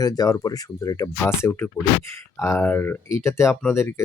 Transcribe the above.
যাওয়ার পরে সুন্দর একটা বাসে উঠে পড়ি। আর এইটাতে আপনাদের।